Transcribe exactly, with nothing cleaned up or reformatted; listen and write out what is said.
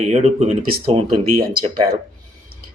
ఏడుపు వినిపిస్తూ ఉంటుంది అని చెప్పారు.